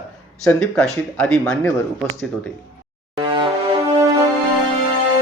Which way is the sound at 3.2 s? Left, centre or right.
Right.